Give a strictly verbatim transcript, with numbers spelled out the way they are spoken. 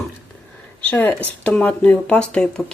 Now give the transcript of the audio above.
Ще з томатною пастою.